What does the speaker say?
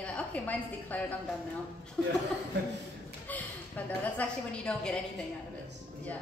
Like, okay, mine's decluttered, I'm done now. Yeah. But no, that's actually when you don't get anything out of it. Yeah.